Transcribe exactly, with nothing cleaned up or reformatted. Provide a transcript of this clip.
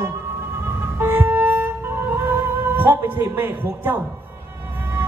เพราะไม่ใช่แม่ของเจ้า